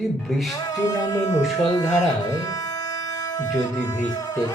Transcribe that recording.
বৃষ্টি নামে মুষলধারায় যদি ভিজতে।